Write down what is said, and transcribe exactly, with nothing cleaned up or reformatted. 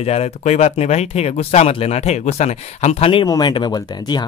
जा रहे हैं, तो कोई बात नहीं भाई, ठीक है, गुस्सा मत लेना, ठीक है, गुस्सा नहीं, हम फनी मोमेंट में बोलते हैं, जी हाँ।